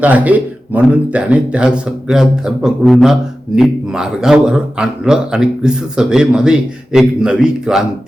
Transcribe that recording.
आहे. म्हणून त्याने त्या सगळ्या धर्मगुरूंना नीट मार्गावर आणलं आणि ख्रिस्त सभेमध्ये एक नवी क्रांती.